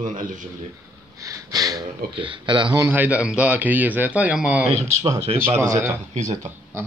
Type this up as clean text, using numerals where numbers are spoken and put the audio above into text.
بدنا نألف جملة. Okay. هلا هون هيدا امضائك هي ذاتها يا اما هي بتشبهها، شايف؟ بعدها ذاتها، هي ذاتها.